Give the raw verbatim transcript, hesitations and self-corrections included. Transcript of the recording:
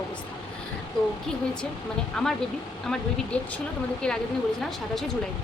অবস্থা। তো কি হয়েছে, মানে আমার বেবি আমার বেবি ডেট ছিল, তোমাদেরকে এর আগের দিনে বলেছিলাম সাতাশে জুলাই।